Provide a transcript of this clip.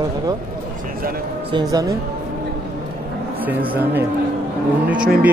Senzani. Senzani. 13.